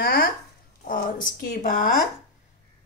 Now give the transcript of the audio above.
और उसके बाद।